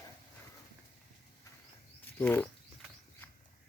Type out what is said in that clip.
তো।